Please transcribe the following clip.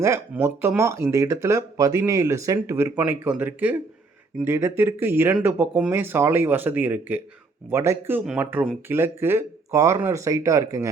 மொத்தமாக இந்த இடத்துல 17 சென்ட் விற்பனைக்கு வந்திருக்கு. இந்த இடத்திற்கு இரண்டு பக்கமுமே சாலை வசதி இருக்குது. வடக்கு மற்றும் கிழக்கு கார்னர் சைட்டாக இருக்குங்க.